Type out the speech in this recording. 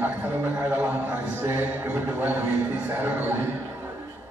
Agtara magaceeda Allah naxariistee, gabadha waan hoyatay Sahro Xoolin.